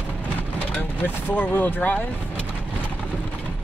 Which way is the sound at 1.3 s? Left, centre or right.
Left.